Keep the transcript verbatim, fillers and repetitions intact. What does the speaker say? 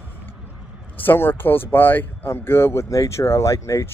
Somewhere close by. I'm good with nature. I like nature.